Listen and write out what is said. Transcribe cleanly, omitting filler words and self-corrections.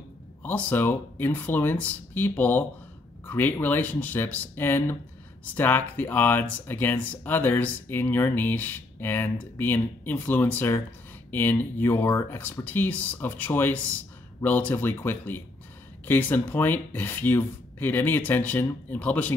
Also influence people, create relationships, and stack the odds against others in your niche and be an influencer in your expertise of choice relatively quickly. Case in point, if you've paid any attention in publishing